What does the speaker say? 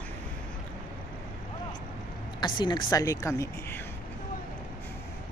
Kasi nagsali kami.